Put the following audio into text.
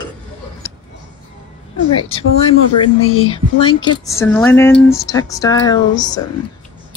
All right, well, I'm over in the blankets and linens, textiles, and